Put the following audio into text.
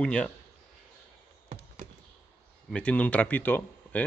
Cuña, metiendo un trapito,